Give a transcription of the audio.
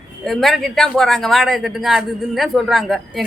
மிரட்டிட்டு தான் போகிறாங்க. வாடகை கட்டுங்க அது இதுன்னு தான் சொல்கிறாங்க.